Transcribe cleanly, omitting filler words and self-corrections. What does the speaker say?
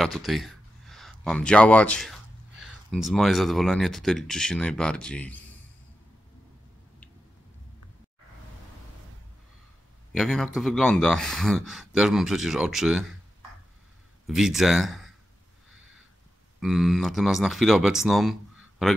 Ja tutaj mam działać, więc moje zadowolenie tutaj liczy się najbardziej. Ja wiem, jak to wygląda. Też mam przecież oczy. Widzę. Natomiast na chwilę obecną